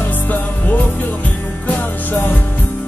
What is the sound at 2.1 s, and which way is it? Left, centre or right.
Music, left.